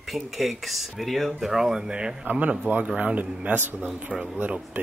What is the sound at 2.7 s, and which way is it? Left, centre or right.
Speech, right.